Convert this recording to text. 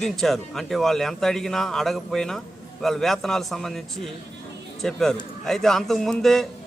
విధించారు. అంటే వాళ్ళు ఎంత అడిగినా అడగకపోయినా వాళ్ళ వేతనాలకు సంబంధించి చెప్పారు. అయితే అంతకుముందే